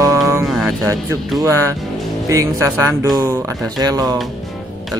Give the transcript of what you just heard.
Jajuk 2, Pink Sasando, ada Selo. Kita